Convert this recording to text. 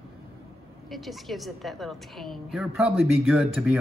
It just gives it that little tang. It would probably be good to be